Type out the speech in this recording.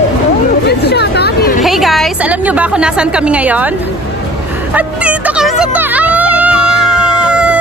Hey guys, alam nyo ba kung nasan kami ngayon? At dito kami sa taas!